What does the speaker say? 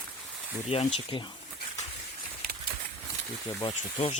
Бур'янчики. Тут я бачу теж.